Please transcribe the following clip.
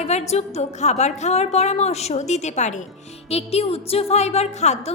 ফাইবারযুক্ত খাবার খাওয়ার পরামর্শ দিতে পারে। একটি উচ্চ ফাইবার খাদ্য।